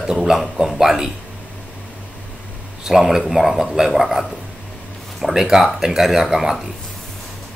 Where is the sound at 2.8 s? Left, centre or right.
Centre.